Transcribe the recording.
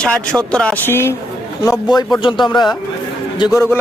60, 70, 80, 90 পর্যন্ত আমরা যে গরুগুলো।